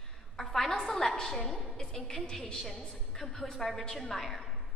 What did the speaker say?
Our final selection is Incantations, composed by Richard Meyer.